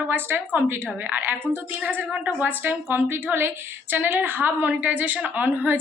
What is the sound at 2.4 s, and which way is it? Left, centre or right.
A woman's voice, right.